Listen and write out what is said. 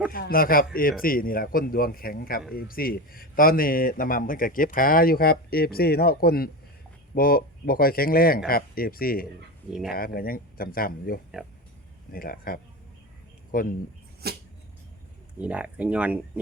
นะครับ AFC นี่ล่ะคนดวงแข็งครับ AFC ตอนนี้น้ำมันเพิ่นก็เก็บขาอยู่ครับ AFC เนาะคนบ่ค่อยแข็งแรงครับ AFC นี่นะ ขามันก็ยังจำๆอยู่ ครับ นี่ล่ะครับ คน นี่ละก็ย้อน